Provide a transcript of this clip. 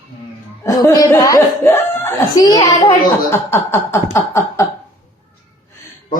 धोखेबाज. शी यार, हट.